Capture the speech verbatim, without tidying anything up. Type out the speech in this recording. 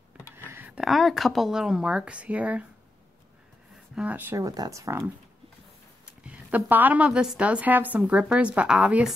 There are a couple little marks here. I'm not sure what that's from. The bottom of this does have some grippers, but obviously